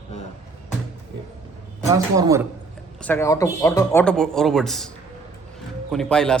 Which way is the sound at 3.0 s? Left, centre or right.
Centre.